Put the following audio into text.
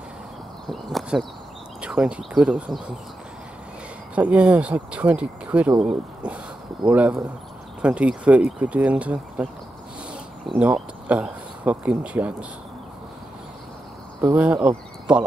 It's like 20 quid or something. It's like, yeah, it's like 20 quid or whatever. 20, 30 quid to enter. Like, not a fucking chance. Beware of bollocks.